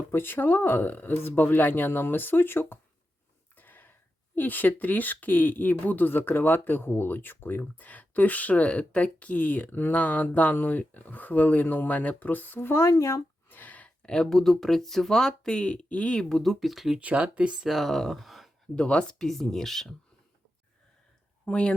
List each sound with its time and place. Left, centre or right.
0.1 s speech: left
3.5 s a sound: left
4.4 s speech: left
7.6 s speech: left
12.9 s speech: left
13.5 s speech: left
16.3 s speech: centre
17.0 s speech: right
17.6 s speech: centre
18.8 s speech: centre
19.2 s speech: centre
21.4 s speech: centre